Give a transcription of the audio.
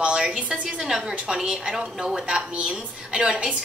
Baller. He says he's a number 20. I don't know what that means. I know an ice